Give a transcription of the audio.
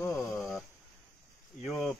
यो।